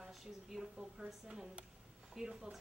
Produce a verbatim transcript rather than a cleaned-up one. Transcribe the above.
Uh, she was a beautiful person and beautiful.